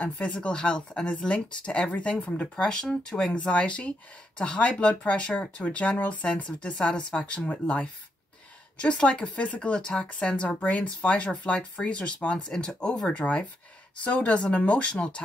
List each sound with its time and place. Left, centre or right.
0.4 s speech: left
2.4 s speech: centre
3.3 s speech: left
8.8 s speech: left
12.4 s speech: left